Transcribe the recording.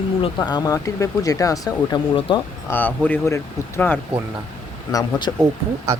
মূলত আমাটির বেপু যেটা আছে ওটা মূলত হরিহরের পুত্র আর কন্যা, নাম হচ্ছে অপু আর।